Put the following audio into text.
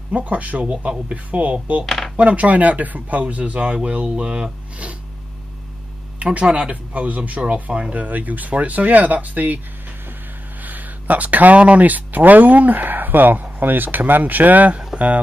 I'm not quite sure what that will be for, but when I'm trying out different poses, I will... I'm trying out different poses, I'm sure I'll find a use for it. So yeah, that's Kharn on his throne, well, on his command chair.